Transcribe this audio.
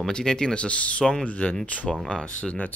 我们今天订的是双人床啊，是那。